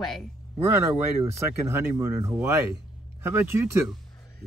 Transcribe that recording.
We're on our way to a second honeymoon in Hawaii. How about you two?